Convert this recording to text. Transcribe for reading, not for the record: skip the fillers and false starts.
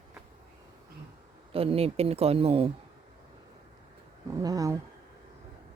ต้นนี้เป็นก่อนหมู่ มะนาว